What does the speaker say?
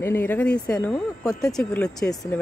నేను ఇరగదీశాను, కొత్త చిగురులు వచ్చేసిన.